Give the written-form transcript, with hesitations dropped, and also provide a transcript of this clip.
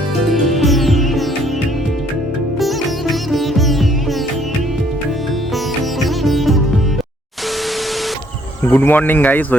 Good morning guys,